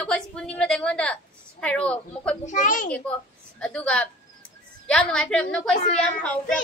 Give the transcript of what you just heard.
ꯅꯈꯣꯏꯁꯨ ꯄꯨꯅꯤꯡꯂꯗꯤ ꯑꯩꯉꯣꯟꯗ ꯍꯥꯏꯔꯛꯑꯣ, ꯃꯈꯣꯏꯕꯨ ꯄꯨꯍꯟꯒꯦꯀꯣ꯫ ꯑꯗꯨꯒ ꯌꯥꯝ ꯅꯨꯡꯉꯥꯏꯈ꯭ꯔꯦ꯫ ꯅꯈꯣꯏꯁꯨ ꯌꯥꯝ ꯍꯥꯎꯕ꯭ꯔꯥ?